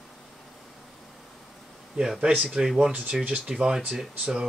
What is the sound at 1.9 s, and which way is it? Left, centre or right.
Speech, centre.